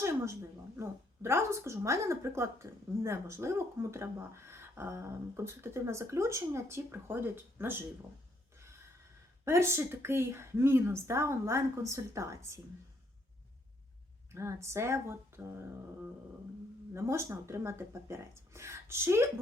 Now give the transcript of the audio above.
І можливо. Ну, одразу скажу, у мене, наприклад, неможливо, кому треба консультативне заключення, ті приходять наживо. Перший такий мінус, да, онлайн-консультації. Це от, не можна отримати папірець. Чи